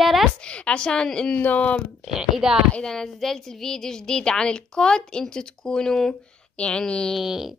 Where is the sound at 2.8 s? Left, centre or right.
Centre.